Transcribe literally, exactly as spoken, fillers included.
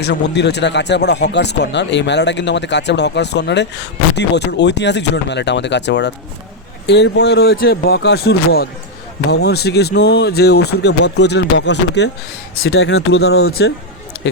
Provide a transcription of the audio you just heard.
মন্দির হচ্ছে এটা কাঁচরাপাড়া হকার্স কর্নার। এই মেলাটা কিন্তু আমাদের কাঁচরাপাড়া হকার্স কর্নারে প্রতি বছর ঐতিহাসিক ঝুলন মেলাটা আমাদের কাঁচরাপাড়ার। এরপরে রয়েছে বকাসুর বধ। ভগবান শ্রীকৃষ্ণ যে অসুরকে বধ করেছিলেন বকাসুরকে, সেটা এখানে তুলে ধরা হচ্ছে।